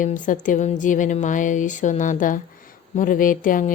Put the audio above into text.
സത്യവും ജീവനുമായ ഈശോനാഥ, മുറിവേറ്റ അങ്ങയുടെ